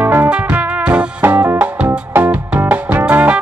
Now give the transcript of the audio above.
(no speech)